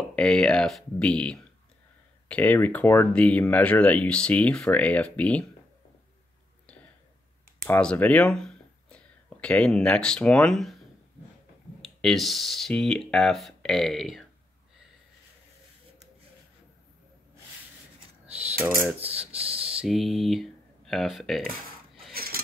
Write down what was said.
AFB. Okay, record the measure that you see for AFB. Pause the video. Okay, next one is CFA. So it's CFA.